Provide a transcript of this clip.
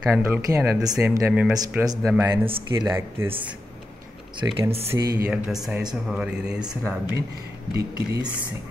Control key, and at the same time you must press the minus key like this. So you can see here the size of our eraser have been decreasing.